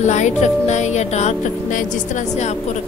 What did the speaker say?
Light रखना है या डार्क रखना है, जिस तरह से आपको रखना।